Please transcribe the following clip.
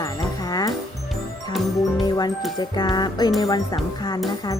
นะคะ ทำบุญในวันกิจกรรม เอ้ยในวันสำคัญนะคะ